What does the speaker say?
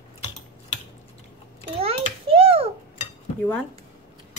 You want shoe? You want?